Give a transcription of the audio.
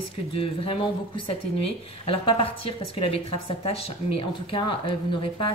Risque de vraiment beaucoup s'atténuer. Alors pas partir parce que la betterave s'attache, mais en tout cas vous n'aurez pas.